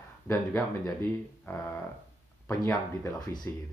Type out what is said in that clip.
dan juga menjadi penyiar di televisi.